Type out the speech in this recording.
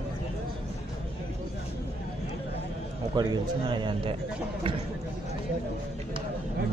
ఒకటి గెలిచిన అంతే.